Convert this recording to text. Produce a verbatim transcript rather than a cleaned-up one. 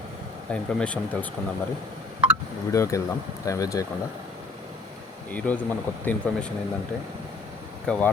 ఆ ఇన్ఫర్మేషన్ తెలుసుకుందాం. మరి వీడియోకి వెళ్దాం, టైం వేస్ట్ చేయకుండా. ఈరోజు మన కొత్త ఇన్ఫర్మేషన్ ఏంటంటే, ఇక.